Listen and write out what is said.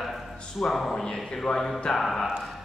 Sua moglie che lo aiutava.